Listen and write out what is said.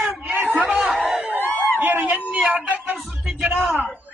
ఈ సభ మీరు ఎన్ని అడ్డంకులు సృష్టించినా.